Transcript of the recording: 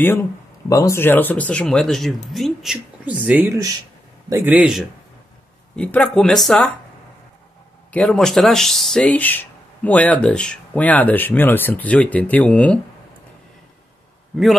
Balanço geral sobre essas moedas de 20 cruzeiros da igreja. E para começar, quero mostrar as 6 moedas cunhadas em 1981,